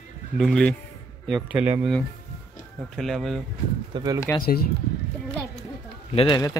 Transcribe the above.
ડુંગળી એક ઠેલે આ બધું, એક ઠેલે આ બધું. તો પેલું ક્યાં છે? લેતા લેતા.